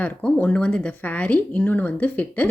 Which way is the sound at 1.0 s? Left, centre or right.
Left.